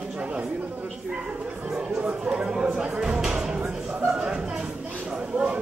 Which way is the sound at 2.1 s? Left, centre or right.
Right.